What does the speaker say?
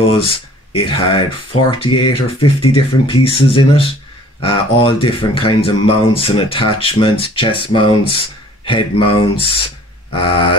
It had 48 or 50 different pieces in it, all different kinds of mounts and attachments, chest mounts, head mounts,